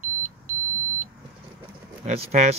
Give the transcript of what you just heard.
Let's pass.